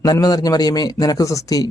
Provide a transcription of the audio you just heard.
നന്മ നിറഞ്ഞ മറിയമേ, നിനക്ക് സ്വസ്തി.